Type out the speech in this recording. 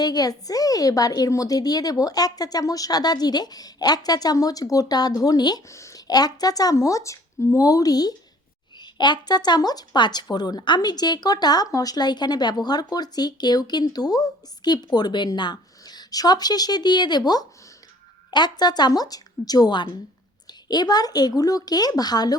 গেছে। এবার এর মধ্যে দিয়ে দেব 1 চা চামচ সাদা জিরে, 1 চা চামচ গোটা ধনে, 1 চা চামচ মৌরি, 1 চা চামচ পাঁচফোড়ন। আমি যে কটা মশলা এখানে ব্যবহার করছি কেউ কিন্তু স্কিপ করবেন না। সবশেষে দিয়ে দেব 1 চা চামচ জোয়ান। এবার এগুলোকে ভালো